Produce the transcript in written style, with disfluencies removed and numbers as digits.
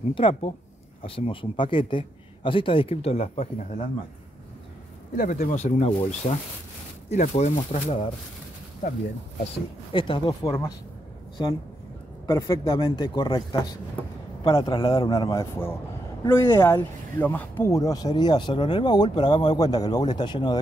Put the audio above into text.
Un trapo, hacemos un paquete, así está descrito en las páginas del ANMAT, y la metemos en una bolsa y la podemos trasladar también así. Estas dos formas son perfectamente correctas para trasladar un arma de fuego. Lo ideal, lo más puro sería hacerlo en el baúl, pero hagamos de cuenta que el baúl está lleno de